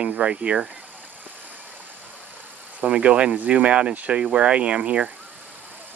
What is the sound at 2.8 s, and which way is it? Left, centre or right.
Speech, right.